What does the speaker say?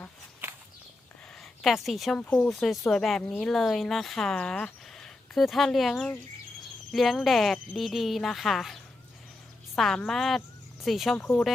กับสีชมพูสวยๆแบบนี้เลยนะคะ คือถ้าเลี้ยงแดดดีๆนะคะ สามารถสีชมพูได้